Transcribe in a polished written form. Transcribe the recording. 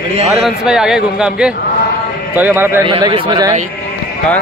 हमारे वंश भाई आ गए घूम घाम के, तो अभी हमारा प्लान बन रहा है कि इसमें जाएँ। कहाँ?